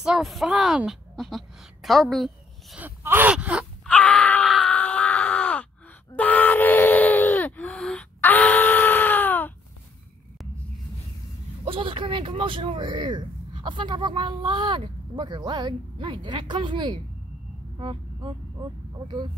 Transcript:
So fun! Kobe. Ah! Ah! Daddy! Ah! What's all the screaming commotion over here? I think I broke my leg. You broke your leg? No, you didn't. Come with me. Okay.